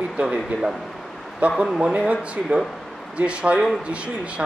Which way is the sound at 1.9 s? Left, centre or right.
Right.